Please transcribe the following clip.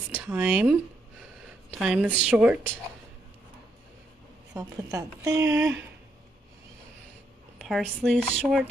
Thyme. Thyme is short. So I'll put that there. Parsley is short.